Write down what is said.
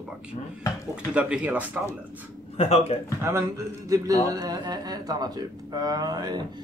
Tobak. Och det där blir hela stallet. Okej. Nej, men det blir ett annat djup.